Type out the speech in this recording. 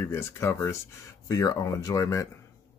Previous covers for your own enjoyment.